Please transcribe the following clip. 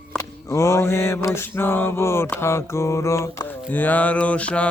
ওহে বৈষ্ণব ঠাকুর ইয়ার।